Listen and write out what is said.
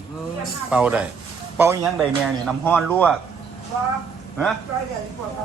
เป่าได้ เป่าอิหยังได้แน่นี่ น้ำฮ้อนลวก ฮะ